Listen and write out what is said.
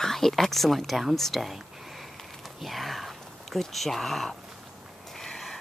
Right, excellent downstay. Yeah, good job.